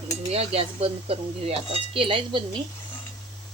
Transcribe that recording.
घेऊया, गॅस बंद करून घेऊया. आता केलायच बंद मी.